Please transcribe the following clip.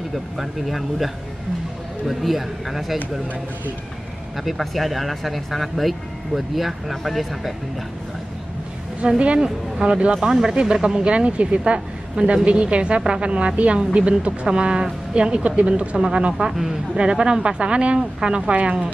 Juga bukan pilihan mudah buat dia, karena saya juga lumayan ngerti. Tapi pasti ada alasan yang sangat baik buat dia kenapa dia sampai pindah gitu aja. Terus nanti kan kalau di lapangan berarti berkemungkinan nih Civita mendampingi kayak misalnya Praveen Melati yang dibentuk sama, yang ikut dibentuk sama Kanova, berhadapan sama pasangan yang Kanova yang